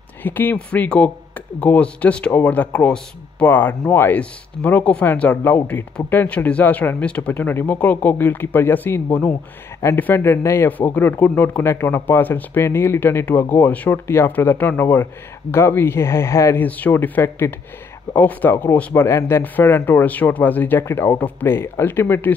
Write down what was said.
Hakim free goes just over the crossbar. Noise. Morocco fans are louded. Potential disaster and missed opportunity. Morocco goalkeeper Yassine Bounou and defender Nayef Aguerd could not connect on a pass and Spain nearly turned it to a goal. Shortly after the turnover, Gavi had his shot deflected off the crossbar and then Ferran Torres' shot was rejected out of play. Ultimately,